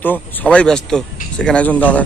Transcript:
সবাই ব্যস্ত। সেখানে একজন দাদা।